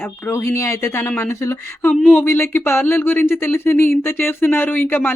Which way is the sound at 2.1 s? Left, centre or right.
Left.